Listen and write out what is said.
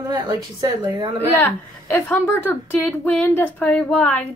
The mat, like she said, lay down the mat. Yeah, if Humberto did win, that's probably why.